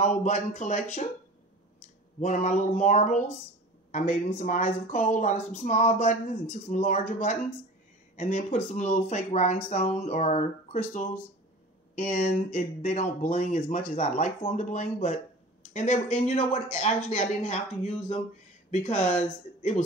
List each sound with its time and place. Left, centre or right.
0.2 s speech: left
2.1 s speech: left